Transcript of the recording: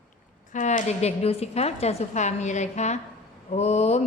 ค่ะเด็กๆดูสิคะอาจารย์สุภามีอะไรคะ โอ้